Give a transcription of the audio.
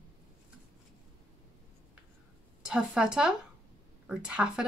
Taffeta or taffeta.